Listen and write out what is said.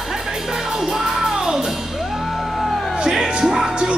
Heavy metal world! She's rocked you.